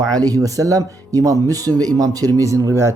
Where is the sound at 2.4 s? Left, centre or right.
Right.